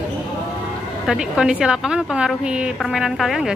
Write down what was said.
Tadi kondisi lapangan mempengaruhi permainan kalian nggak?